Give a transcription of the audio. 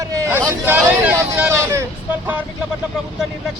Municipal కార్మికుల పట్ల ప్రభుత్వ నిర్లక్ష్యం.